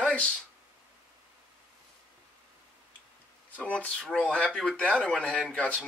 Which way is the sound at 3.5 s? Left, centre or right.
Centre.